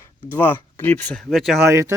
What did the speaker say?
Два кліпси витягаєте.